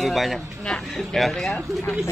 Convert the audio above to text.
Lebih banyak. Nggak. Ya.